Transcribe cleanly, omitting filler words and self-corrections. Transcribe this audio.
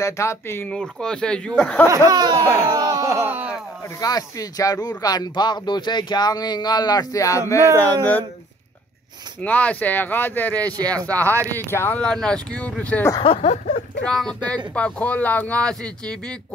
تھپِنگ نُو ہرکوسے جُوکسے۔ رگسپی چھڑو رگن فق دوسے کھیان٘ی ن٘ا لہ ہرژیا مید۔ ن٘ا سیغا زیرے شیخ سہاری کھیانگ لہ نہ سکیورسے۔ ٹرانگ بیک پا کھو لہ ن٘ا سی چی بیک۔